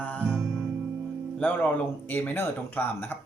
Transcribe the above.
แล้วเราลง A minor ตรง climb นะครับ